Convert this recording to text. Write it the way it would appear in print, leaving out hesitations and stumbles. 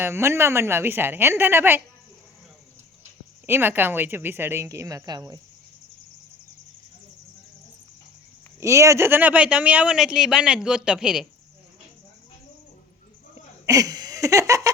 મનમાં મનમાં વિચારે હે ને ધનાભાઈ, એમાં કામ હોય છે બિસાડે એમ કે એમાં કામ હોય. એ જો ધનાભાઈ તમે આવો ને એટલે એ બાના જ ગોતતો ફેરે.